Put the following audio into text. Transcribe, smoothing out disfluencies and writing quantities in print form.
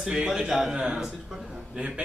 Ser de qualidade, né? Vai ser de qualidade. De repente.